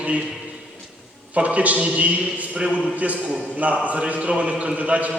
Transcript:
Фактичні дії з приводу тиску на зареєстрованих кандидатів.